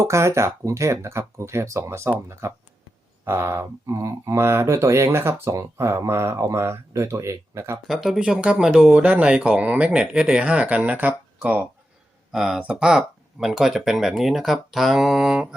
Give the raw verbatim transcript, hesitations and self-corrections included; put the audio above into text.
ลูกค้าจากกรุงเทพนะครับ กรุงเทพส่งมาซ่อมนะครับ มาด้วยตัวเองนะครับ ส่งมาเอามาด้วยตัวเองนะครับครับท่านผู้ชมครับมาดูด้านในของ Magnet เอส เอ ห้า กันนะครับ ก็ สภาพมันก็จะเป็นแบบนี้นะครับ ทาง